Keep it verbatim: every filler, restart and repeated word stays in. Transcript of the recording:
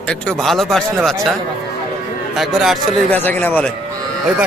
একটু ভালো পার্সেন্টের বাচ্চা, একবারে আটচল্লিশ বেচা কিনা বলে ওই।